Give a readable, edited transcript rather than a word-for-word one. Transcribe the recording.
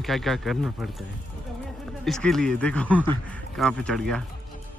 क्या क्या करना पड़ता है इसके लिए। देखो कहाँ पे चढ़ गया।